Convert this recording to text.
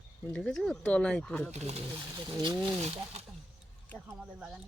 দেখেছো, তলায় পড়ে পড়ে গেছে। দেখো আমাদের বাগানে।